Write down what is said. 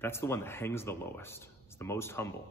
That's the one that hangs the lowest. It's the most humble.